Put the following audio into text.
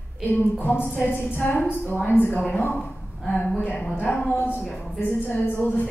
In quantitative terms, the lines are going up. We get more downloads, we get more visitors, all the